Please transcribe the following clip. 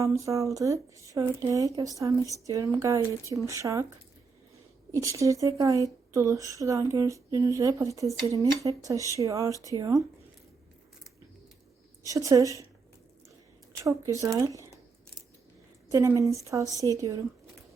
Aldık. Şöyle göstermek istiyorum. Gayet yumuşak. İçleri de gayet dolu. Şuradan gördüğünüz üzere patateslerimiz hep taşıyor, artıyor. Çıtır. Çok güzel. Denemenizi tavsiye ediyorum.